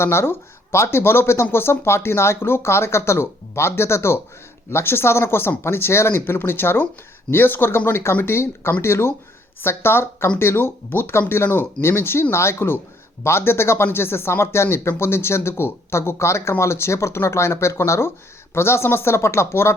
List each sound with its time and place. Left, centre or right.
0.0 s speech: left